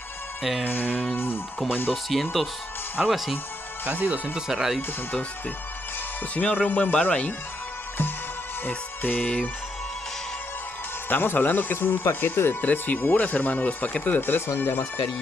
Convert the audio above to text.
Como en 200, algo así. Casi 200 cerraditos. Entonces, pues sí me ahorré un buen varo ahí. Estamos hablando que es un paquete de 3 figuras, hermano. Los paquetes de 3 son ya más carillos.